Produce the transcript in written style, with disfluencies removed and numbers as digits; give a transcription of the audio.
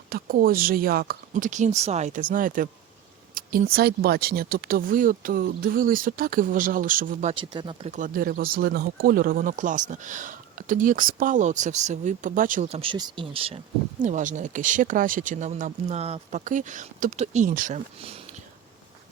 Так ось же як. Ну, такі інсайти, знаєте, інсайт бачення. Тобто ви от дивились отак і вважали, що ви бачите, наприклад, дерево зеленого кольору, воно класне. А тоді, як спало оце все, ви побачили там щось інше. Неважно, яке ще краще чи навпаки, тобто інше.